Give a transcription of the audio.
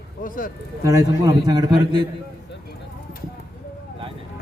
हो सर. चढाई संपूर्ण आपण संघाकडे परतलेत.